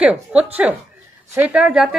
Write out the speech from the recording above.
হচ্ছেও, সেটা যাতে।